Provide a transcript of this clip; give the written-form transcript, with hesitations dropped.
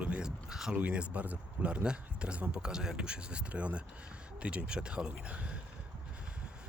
Halloween jest bardzo popularne i teraz Wam pokażę, jak już jest wystrojone tydzień przed Halloween.